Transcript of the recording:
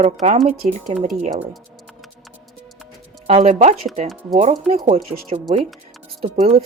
Роками тільки мріяли. Але бачите, ворог не хоче, щоб ви вступили в